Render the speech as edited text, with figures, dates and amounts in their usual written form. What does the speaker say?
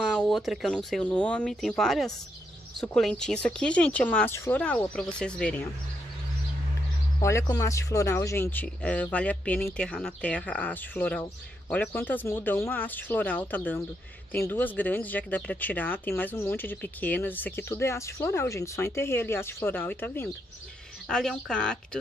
Outra que eu não sei o nome, tem várias suculentinhas. Isso aqui, gente, é uma haste floral, ó, pra vocês verem, ó. Olha como a haste floral, gente, vale a pena enterrar na terra a haste floral. Olha quantas mudas uma haste floral tá dando. Tem duas grandes já que dá pra tirar, tem mais um monte de pequenas. Isso aqui tudo é haste floral, gente. Só enterrei ali haste floral e tá vindo. Ali é um cacto.